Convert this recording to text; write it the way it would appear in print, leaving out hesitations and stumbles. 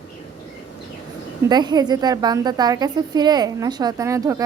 দেখে যে তার বান্দা তার কাছে ফিরে না শয়তানের ধোঁকায়।